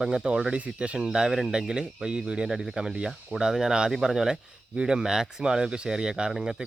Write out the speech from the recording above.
അപ്പോൾ ഇങ്ങനത്തെ already situation ഉണ്ടായവരുണ്ടെങ്കിൽ ഇപ്പോൾ ഈ വീഡിയോന്റെ അടിയിൽ കമൻറ്റ് ചെയ്യുക. കൂടാതെ ഞാൻ ആദ്യം പറഞ്ഞ പോലെ വീഡിയോ മാക്സിമം ആളുകൾക്ക് ഷെയർ ചെയ്യുക. കാരണം ഇങ്ങനത്തെ